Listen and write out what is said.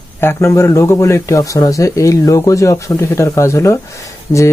এক নম্বরে লোগো বলে একটি অপশন আছে। এই লোগো যে অপশনটি, সেটার কাজ হলো যে